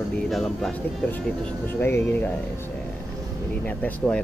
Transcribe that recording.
Di dalam plastik terus ditusuk-tusuk kayak gini guys ya. Jadi netes tuh air.